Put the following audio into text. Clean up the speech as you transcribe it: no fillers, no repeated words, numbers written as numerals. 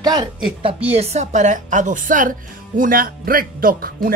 Esta pieza para adosar una RecDock, una